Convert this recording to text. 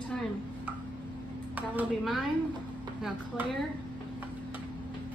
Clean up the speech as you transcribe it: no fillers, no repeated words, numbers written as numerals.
Time. That will be mine. Now Claire.